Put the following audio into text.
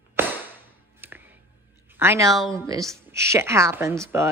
I know this shit happens, but.